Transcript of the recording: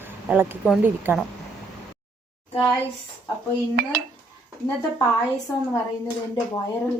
ഇളക്കിക്കൊണ്ടിരിക്കണം. Guys, അപ്പോൾ ഇന്നത്തെ പായസം എന്ന് പറയുന്നത് എന്റെ വൈറൽ.